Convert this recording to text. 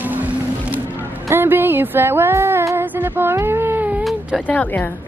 I bring you flowers in the pouring rain. Do you want to help you?